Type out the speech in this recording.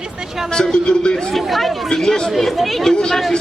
Всяку дурницю відносно того, що.